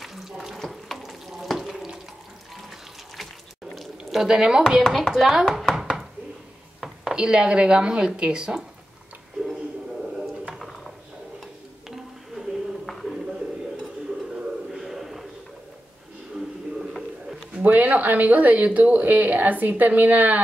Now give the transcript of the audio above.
Lo tenemos bien mezclado y le agregamos el queso. Bueno, amigos de YouTube, así termina.